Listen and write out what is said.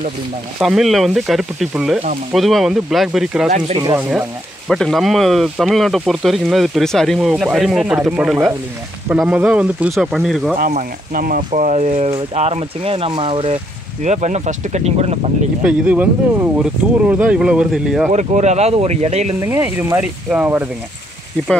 அப்படிம்பாங்க. தமிழில் வந்து கருப்பட்டி புல், பொதுவாக வந்து பிளாக்பெரி கிராஸ்ன்னு சொல்லுவாங்க. பட் நம்ம தமிழ்நாட்டை பொறுத்த வரைக்கும் இன்னும் அது பெருசாக அறிமுகப்படுத்தப்படலை. இப்போ நம்ம தான் வந்து புதுசாக பண்ணியிருக்கோம். ஆமாங்க, நம்ம இப்போ அது ஆரம்பிச்சுங்க. நம்ம ஒரு இதை பண்ண ஃபஸ்ட்டு கட்டிங் கூட நான் பண்ணலைங்க. இப்போ இது வந்து ஒரு தூர் தான் இவ்வளோ வருது இல்லையா? ஒரு அதாவது ஒரு இடையிலேருந்துங்க இது மாதிரி வருதுங்க. இப்போ.